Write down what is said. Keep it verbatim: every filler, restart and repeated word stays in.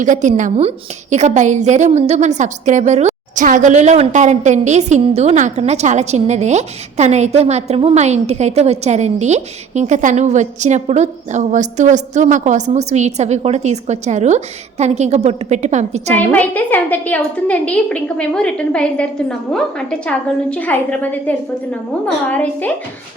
గా తిన్నాము. ఇక బయలుదేరే ముందు మన సబ్స్క్రైబరు చాగలులో ఉంటారంటండి, సింధు, నాకన్నా చాలా చిన్నదే. తనైతే మాత్రము మా ఇంటికైతే వచ్చారండి. ఇంకా తను వచ్చినప్పుడు వస్తూ వస్తూ మా కోసము స్వీట్స్ అవి కూడా తీసుకొచ్చారు. తనకి ఇంకా బొట్టు పెట్టి పంపించాను. టైం అయితే సెవెన్ థర్టీ అవుతుందండి. ఇప్పుడు ఇంకా మేము రిటర్న్ బయలుదేరుతున్నాము. అంటే చాగల్ నుంచి హైదరాబాద్ అయితే వెళ్ళిపోతున్నాము. మా వారైతే.